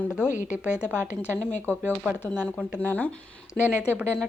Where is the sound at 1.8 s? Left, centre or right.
Right.